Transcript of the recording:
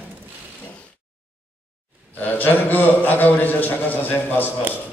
저는 아까 우리 작가 선생님 말씀하신.